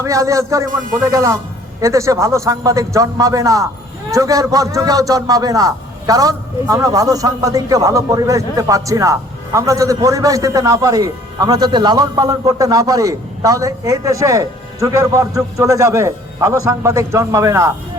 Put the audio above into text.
আমি আলী আসগর ইমন বলে গেলাম, এদেশে ভালো সাংবাদিক জন্মাবে না, যুগের পর যুগেও জন্মাবে না। কারণ আমরা ভালো সাংবাদিককে ভালো পরিবেশ দিতে পারছি না। আমরা যদি পরিবেশ দিতে না পারি, আমরা যদি লালন পালন করতে না পারি, তাহলে এই দেশে যুগের পর যুগ চলে যাবে, ভালো সাংবাদিক জন্মাবে না।